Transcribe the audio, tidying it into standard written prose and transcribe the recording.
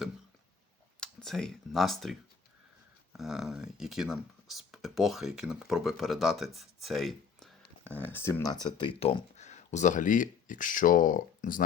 Цей настрій, який нам з епохи, який нам попробує передати цей 17-й том. Взагалі, якщо не знаю.